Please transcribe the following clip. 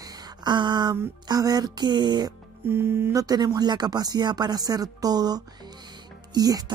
A ver que no tenemos la capacidad para hacer todo y está.